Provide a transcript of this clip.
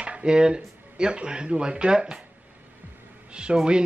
And yep, do like that. So we